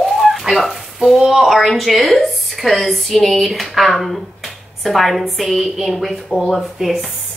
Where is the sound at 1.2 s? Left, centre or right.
Centre.